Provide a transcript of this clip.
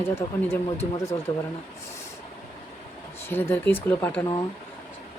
যায়, তখন নিজের মর্জি মতো চলতে পারে না। ছেলেদেরকে স্কুলে পাঠানো।